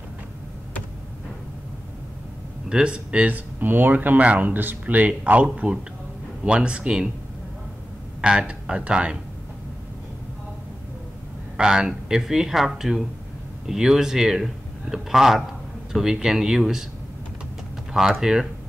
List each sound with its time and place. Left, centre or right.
2.7 s a man's voice: centre
8.2 s speech: centre
11.5 s a man's voice: centre
18.2 s a man's voice: centre